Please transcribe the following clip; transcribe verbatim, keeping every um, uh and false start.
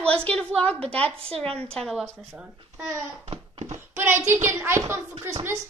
I was gonna vlog, but that's around the time I lost my phone. Uh, but I did get an iPhone for Christmas.